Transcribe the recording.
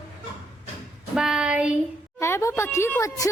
By. হ্যাঁ বাবা, কি করছো?